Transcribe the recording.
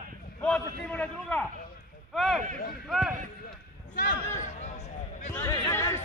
Vozi Simone druga! Ej! Ej!